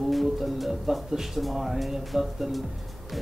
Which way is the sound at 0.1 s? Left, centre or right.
Centre.